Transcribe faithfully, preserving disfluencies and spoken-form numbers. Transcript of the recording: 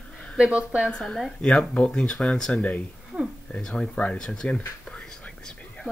They both play on Sunday? Yep, both teams play on Sunday. Hmm. And it's only Friday, so once again, please like this video.